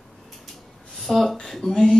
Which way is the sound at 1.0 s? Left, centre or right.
Centre.